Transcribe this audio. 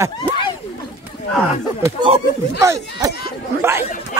Ay, ay, ay.